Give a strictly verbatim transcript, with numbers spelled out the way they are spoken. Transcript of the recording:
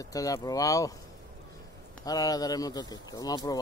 Está ya probado. Ahora le daremos otro techo. Vamos a probar.